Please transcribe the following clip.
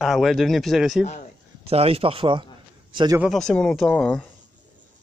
Ah ouais, elle devenait plus agressive? Ah ouais. Ça arrive parfois. Ça dure pas forcément longtemps, hein.